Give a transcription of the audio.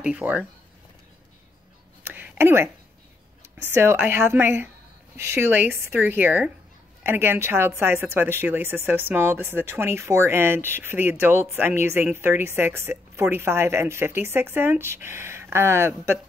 Before. Anyway, so I have my shoelace through here. And again, child size, that's why the shoelace is so small. This is a 24 inch. For the adults, I'm using 36, 45, and 56 inch. But